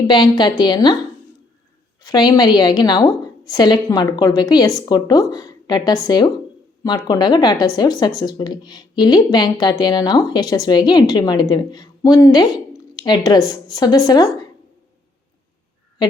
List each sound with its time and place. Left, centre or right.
0.1 s speech: centre
2.0 s a woman's voice: centre